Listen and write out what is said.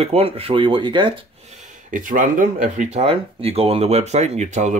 Quick one to show you what you get. It's random every time. You go on the website and you tell them.